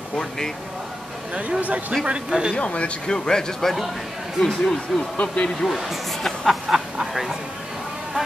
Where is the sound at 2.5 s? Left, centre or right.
Left.